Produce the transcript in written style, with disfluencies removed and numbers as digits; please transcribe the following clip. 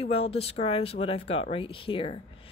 Well describes what I've got right here.